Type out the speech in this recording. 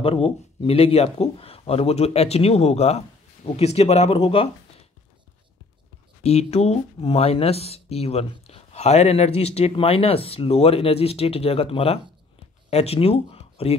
वो मिलेगी आपको। और वो जो एच न्यू होगा वो किसके बराबर होगा, E2 minus E1, higher energy state minus lower energy state हो जाएगा तुम्हारा एच न्यू। और ये।